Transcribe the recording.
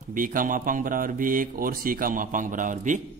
B का मापांक बराबर भी 1 और सी का मापांक बराबर भी।